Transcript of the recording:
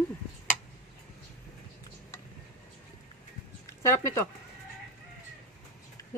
Sarap nito.